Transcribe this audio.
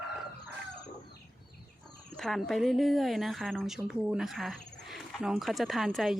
ทานไปเรื่อยๆนะคะ น้องชมพู่นะคะ น้องเขาจะทานใจ